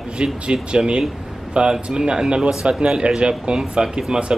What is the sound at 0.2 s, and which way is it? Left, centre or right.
Speech, right.